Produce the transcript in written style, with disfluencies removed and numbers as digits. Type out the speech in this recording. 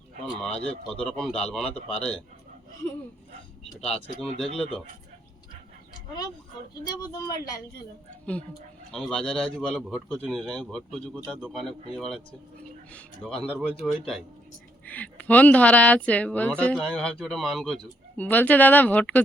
তোমার মা যে কত রকম ডাল বানাতে পারে সেটা আজকে তুমি দেখলে তো। আমার কচু দেবো তোমার ডাল খেলো। আমি বাজারে আছি, বলে ভোট কচু নিয়ে এসে। আমি ভোট কচু কোথায় দোকানে খুঁজে বেড়াচ্ছে, দোকানদার বলছে ওইটাই। ফোন ধরা আছে, বলছে। ওটা তো আমি ভাবছি ওটা মান কচু। বলছে দাদা ভোট।